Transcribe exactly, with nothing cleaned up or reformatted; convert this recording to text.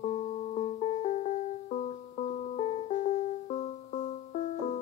(no speech)